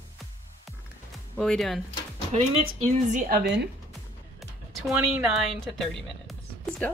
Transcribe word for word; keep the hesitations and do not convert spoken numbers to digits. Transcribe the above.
What are we doing? Putting it in the oven. twenty-nine to thirty minutes. It's done.